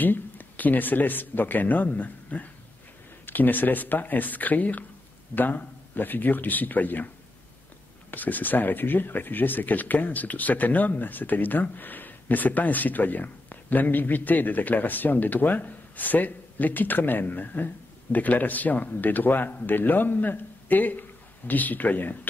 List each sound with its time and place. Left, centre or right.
0.0 s speech: left
8.1 s speech: left